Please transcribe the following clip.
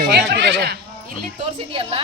ಇಲ್ಲಿ ತೋರಿಸಿದ್ಯಲ್ಲ.